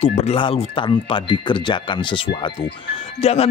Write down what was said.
Berlalu tanpa dikerjakan sesuatu. Jangan.